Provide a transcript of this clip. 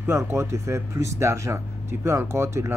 Peux encore te faire plus d'argent. Tu peux encore te